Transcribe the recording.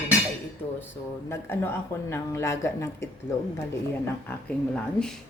Ay ito. So, nag-ano ako ng laga ng itlog. Bali, yan ang aking lunch.